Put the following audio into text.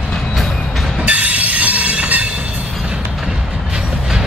(no speech)